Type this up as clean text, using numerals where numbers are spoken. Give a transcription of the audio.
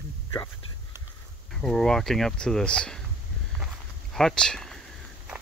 Drop it. We're walking up to this hut.